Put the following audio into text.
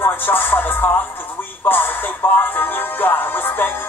Shots by the cops, 'cause we ball. If they boss and you gotta respect.